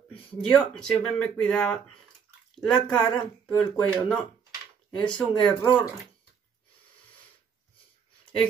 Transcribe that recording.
Yo siempre me cuidaba la cara, pero el cuello no. Es un error.